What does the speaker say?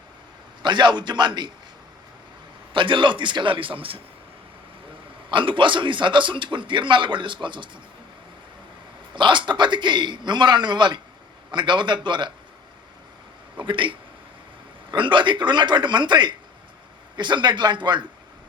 ప్రజా ఉద్యమాన్ని ప్రజల్లో తీసుకెళ్ళాలి ఈ సమస్యను. అందుకోసం ఈ సదస్సు నుంచి కొన్ని తీర్మానాలు కూడా చేసుకోవాల్సి వస్తుంది. రాష్ట్రపతికి మెమోరాండం ఇవ్వాలి మన గవర్నర్ ద్వారా ఒకటి. రెండోది, ఇక్కడ ఉన్నటువంటి మంత్రి కిషన్ రెడ్డి లాంటి వాళ్ళు.